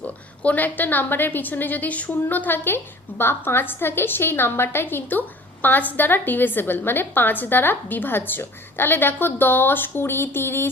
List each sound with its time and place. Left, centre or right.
0.4 s a woman's voice: left